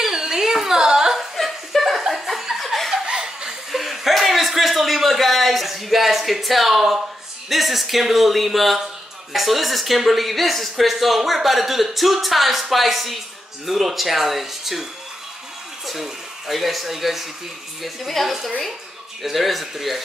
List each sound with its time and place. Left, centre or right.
0.0 s a sound: centre
1.3 s chuckle: centre
2.9 s chuckle: centre
3.7 s a sound: centre
7.4 s speech: centre
15.9 s speech: centre